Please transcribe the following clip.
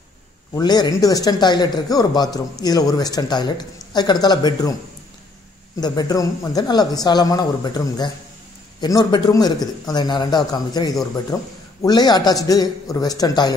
உள்ளே ரெண்டு western toilet இருக்குது, ஒரு பாத்ரூம். இதில் ஒரு வெஸ்டர்ன் டாய்லெட். அதுக்கு அடுத்தால பெட்ரூம். இந்த பெட்ரூம் வந்து நல்லா விசாலமான ஒரு பெட்ரூம்ங்க. இன்னொரு பெட்ரூமும் இருக்குது, அதை நான் ரெண்டாவது காமிக்கிறேன். இது ஒரு பெட்ரூம். உள்ளே அட்டாச்சு ஒரு வெஸ்டர்ன் டாய்லெட்.